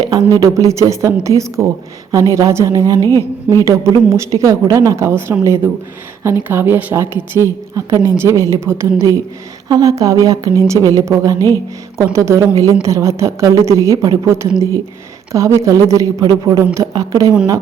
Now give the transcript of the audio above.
అన్ని డబ్బులు ఇచ్చేస్తాను తీసుకో అని రాజు అనగానే, మీ డబ్బులు ముష్టిగా కూడా నాకు అవసరం లేదు అని కావ్య షాక్ ఇచ్చి అక్కడి నుంచి వెళ్ళిపోతుంది. అలా కావ్య అక్కడి నుంచి వెళ్ళిపోగానే కొంత దూరం వెళ్ళిన తర్వాత కళ్ళు తిరిగి పడిపోతుంది. కావ్య కళ్ళు తిరిగి పడిపోవడంతో అక్కడే ఉన్న